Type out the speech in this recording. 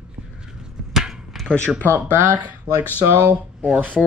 Push your pump back like so, or forward.